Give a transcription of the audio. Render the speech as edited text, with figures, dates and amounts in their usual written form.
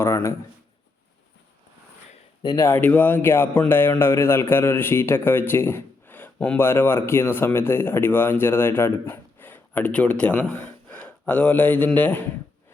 ആണ്. ഇതിന്റെ അടിഭാഗം ഗ്യാപ്പ് ഉണ്ടായതുകൊണ്ട് അവർ തൽക്കാലം ഒരു ഷീറ്റൊക്കെ വെച്ച് മുമ്പ് ആരോ വർക്ക് ചെയ്യുന്ന സമയത്ത് അടിഭാഗം ചെറുതായിട്ട് അടിച്ചു കൊടുത്തതാണ്. അതുപോലെ ഇതിന്റെ.